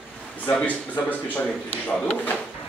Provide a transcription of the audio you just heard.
Zabezpieczenie tych śladów.